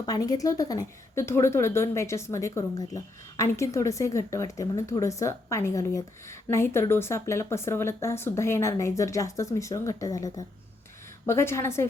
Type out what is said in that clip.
पाणी घेतलं होतं का नाही, तर थोडं थोडं दोन बॅचेसमध्ये करून घातलं. आणखीन थोडंसं हे घट्ट वाटते म्हणून थोडंसं पाणी घालूयात, नाहीतर डोसा आपल्याला पसरवता सुद्धा येणार नाही जर जास्तच मिश्रण घट्ट झालं तर. बघा छान असं.